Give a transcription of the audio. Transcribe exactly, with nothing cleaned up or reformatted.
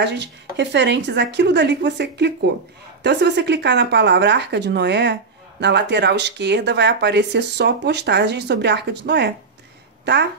Referentes àquilo dali que você clicou. Então, se você clicar na palavra Arca de Noé, na lateral esquerda vai aparecer só postagens sobre a Arca de Noé, tá?